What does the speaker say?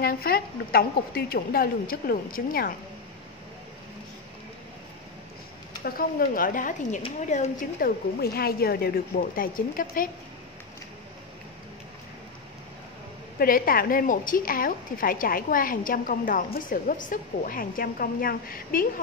An Phát được Tổng cục Tiêu chuẩn Đo lường Chất lượng chứng nhận. Và không ngừng ở đó thì những hóa đơn chứng từ của 12 giờ đều được Bộ Tài chính cấp phép. Và để tạo nên một chiếc áo thì phải trải qua hàng trăm công đoạn với sự góp sức của hàng trăm công nhân, biến.